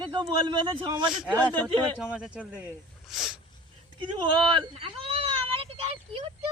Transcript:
কেউ বলবে না 6 মাসে চলতেছে। 6 মাসে চলতে। কিছু বল। না গো মামা, আমার একটা কিউট।